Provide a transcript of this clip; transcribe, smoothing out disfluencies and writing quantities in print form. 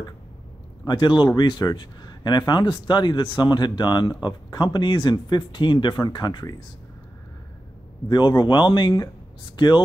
I did a little research and I found a study that someone had done of companies in 15 different countries. The overwhelming skill